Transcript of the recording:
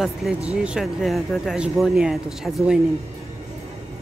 Les jeans هادو عجبوني، هادو شحال زوينين.